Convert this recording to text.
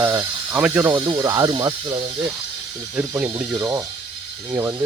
அமைச்சரும் வந்து ஒரு 6 மாதத்தில் வந்து இந்த தெருப்பணி முடிஞ்சிடும், நீங்கள் வந்து.